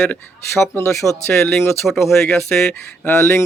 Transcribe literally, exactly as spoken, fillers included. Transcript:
স্বপ্নদোষ হচ্ছে, লিঙ্গ ছোট হয়ে গেছে, লিঙ্গ।